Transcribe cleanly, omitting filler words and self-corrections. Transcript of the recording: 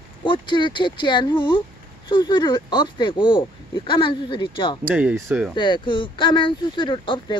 꽃을 채취한 후 수술을 없애고, 이 까만 수술 있죠? 네, 예, 있어요. 네, 그 까만 수술을 없애고.